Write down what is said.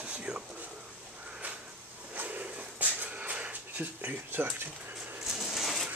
Yep. Just here, talk to.